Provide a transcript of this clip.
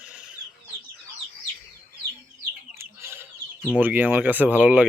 মুরগি আমার কাছে ভালো লাগে।